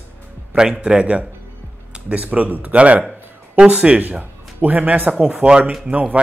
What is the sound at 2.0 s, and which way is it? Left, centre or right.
Speech, right.